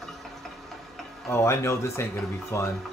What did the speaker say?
Oh, I know this ain't gonna be fun.